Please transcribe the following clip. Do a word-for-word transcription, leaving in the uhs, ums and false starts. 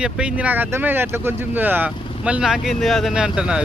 చెప్పింది నాకు అర్థమే కావట్లేదు కొంచెం, మళ్ళీ నాకేంది కాదని అంటున్నారు.